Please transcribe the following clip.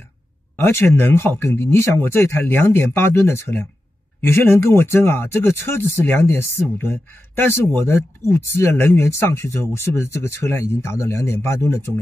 而且能耗更低。你想，我这一台2.8吨的车辆，有些人跟我争啊，这个车子是2.45吨，但是我的物资啊、人员上去之后，我是不是这个车辆已经达到2.8吨的重量？